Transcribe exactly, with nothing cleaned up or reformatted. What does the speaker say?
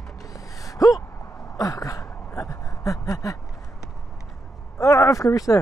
Oh, oh God. Oh, I can reach there.